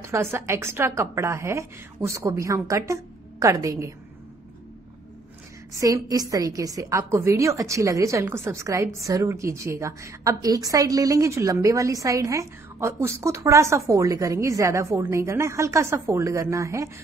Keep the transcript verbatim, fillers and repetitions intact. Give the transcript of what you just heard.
थोड़ा सा एक्स्ट्रा कपड़ा है उसको भी हम कट कर देंगे। सेम इस तरीके से। आपको वीडियो अच्छी लग रही है चैनल को सब्सक्राइब जरूर कीजिएगा। अब एक साइड ले लेंगे जो लंबे वाली साइड है और उसको थोड़ा सा फोल्ड करेंगे, ज्यादा फोल्ड नहीं करना है, हल्का सा फोल्ड करना है।